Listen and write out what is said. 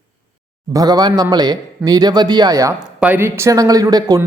ഭഗവാൻ നമ്മളെ നിരവധിയായ പരീക്ഷണങ്ങളിലൂടെ.